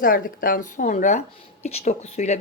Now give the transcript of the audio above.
Kızardıktan sonra iç dokusuyla.